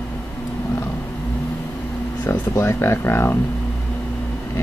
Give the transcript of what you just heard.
Wow. So it's the black background.